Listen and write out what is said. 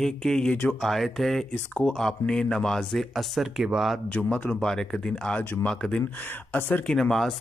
कि ये जो आयत है इसको आपने नमाज असर के बाद जुम्मतुल मुबारक के दिन, आज जुम्मा के दिन असर की नमाज।